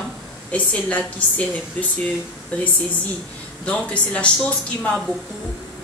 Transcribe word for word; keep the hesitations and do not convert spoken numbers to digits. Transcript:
Et c'est là qui sait un peu se ressaisir. Donc c'est la chose qui m'a beaucoup.